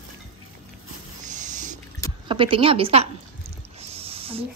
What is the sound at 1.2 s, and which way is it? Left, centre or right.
Owl, right.